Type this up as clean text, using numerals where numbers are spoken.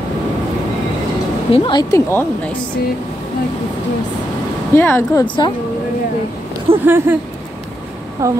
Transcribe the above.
You know, I think all nice. I like this dress. Yeah, good, so? Yeah. How